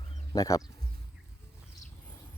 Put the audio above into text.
นะครับ